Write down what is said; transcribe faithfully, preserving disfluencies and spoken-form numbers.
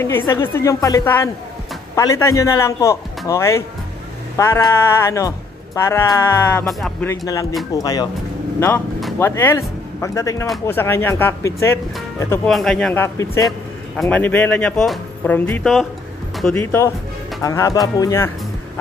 Guys, na gusto nyong palitan, palitan nyo na lang po, okay? Para ano, para mag-upgrade na lang din po kayo, no? What else? Pagdating naman po sa kanyang cockpit set, ito po ang kanyang cockpit set. Ang manibela niya po from dito to dito, ang haba po niya.